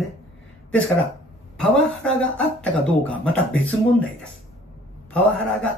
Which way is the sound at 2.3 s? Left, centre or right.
Centre.